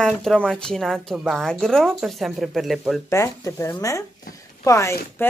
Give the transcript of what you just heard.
Altro macinato bagro, per sempre per le polpette, per me. Poi per